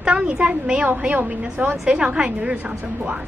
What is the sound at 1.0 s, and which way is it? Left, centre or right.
Speech, right.